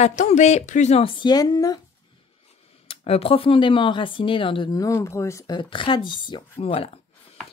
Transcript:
Tombée plus ancienne, profondément enracinée dans de nombreuses traditions. Voilà.